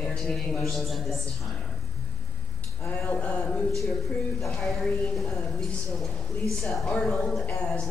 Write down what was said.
Entertaining motions at this time. I'll move to approve the hiring of Lisa Arnold as